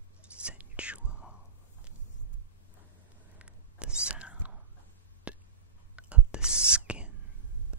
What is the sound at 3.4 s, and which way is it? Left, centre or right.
Whispering, centre.